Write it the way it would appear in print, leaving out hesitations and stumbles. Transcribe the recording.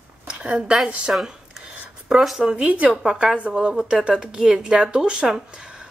Дальше. В прошлом видео показывала вот этот гель для душа.